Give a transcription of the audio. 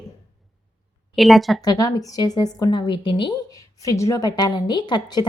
ఇలా చక్కగా మిక్స్ చేసేసుకున్న వీటిని ఫ్రిడ్జ్లో పెట్టాలండి. ఖచ్చితంగా.